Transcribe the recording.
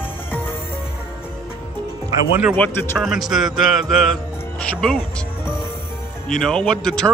I wonder what determines the Shaboot. You know, what